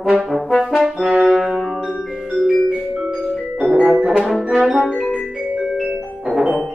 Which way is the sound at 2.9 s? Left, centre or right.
Centre.